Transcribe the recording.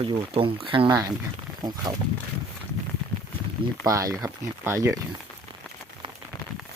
อยู่ตรงข้างหน้านี่ครับของเขา มีปลาอยู่ครับเนี่ยปลาเยอะอยู่